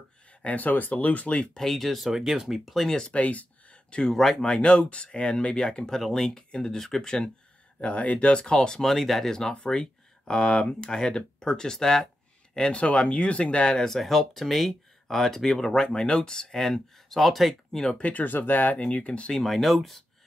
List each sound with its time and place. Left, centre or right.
0.4 s speech: left
1.5 s speech: centre
2.0 s speech: centre
3.1 s speech: left
4.1 s speech: centre
4.6 s speech: left
5.9 s speech: centre
7.8 s speech: left; by 8.9 s centre
8.9 s speech: centre; by 13.8 s left
13.8 s speech: centre
17.9 s speech: left
19.3 s speech: centre